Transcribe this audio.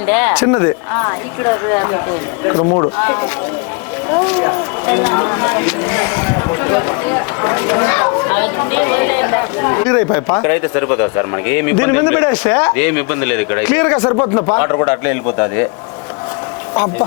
చిన్నది. ఇక్కడ మూడు. క్లియర్ అయిపోయా. ఇక్కడైతే సరిపోతుంది సార్ మనకి. ఏమి ఇబ్బంది దీని మీద ఏం లేదు. పెట్టేస్తే ఏమి ఇబ్బంది లేదు ఇక్కడ. క్లియర్ గా సరిపోతుందప్పా. వాటర్ కూడా అట్లే వెళ్ళిపోతుంది. అబ్బా.